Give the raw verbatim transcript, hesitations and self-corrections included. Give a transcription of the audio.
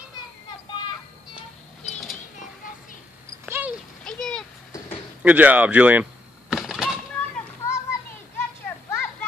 Yay! I did it! Good job, Julian.